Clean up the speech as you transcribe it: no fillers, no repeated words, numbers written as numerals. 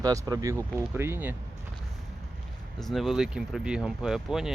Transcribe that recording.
Без пробігу по Україні, з невеликим пробігом по Японії.